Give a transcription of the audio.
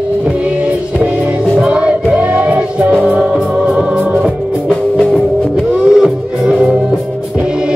This is my passion.